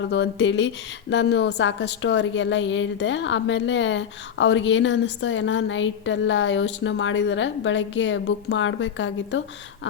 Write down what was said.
ಅಂತೇಳಿ ನಾನು ಸಾಕಷ್ಟು ಅವರಿಗೆಲ್ಲ ಹೇಳ್ದೆ. ಆಮೇಲೆ ಅವ್ರಿಗೇನು ಅನ್ನಿಸ್ತೋ ಏನೋ, ನೈಟೆಲ್ಲ ಯೋಚನೆ ಮಾಡಿದ್ದಾರೆ. ಬೆಳಗ್ಗೆ ಬುಕ್ ಮಾಡಬೇಕಾಗಿತ್ತು.